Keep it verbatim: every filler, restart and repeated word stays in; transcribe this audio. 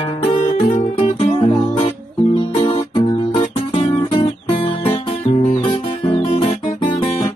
(no speech)